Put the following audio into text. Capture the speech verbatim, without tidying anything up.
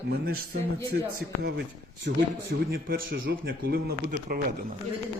Мене ж саме Я це дякую. цікавить. Сьогодні, Дякую. сьогодні перше жовтня, коли вона буде проведена? Проведена.